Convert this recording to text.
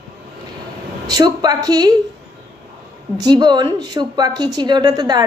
সুখ পাখি জীবন, সুখ পাখি ছিল ওটা তো।